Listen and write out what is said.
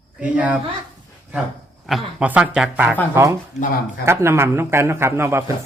พี่ยา ครับ อ่ะมาฟังจากปากของ น้ำมันครับ กับน้ำมันน้ำกันเนาะครับเนาะว่าเพิ่น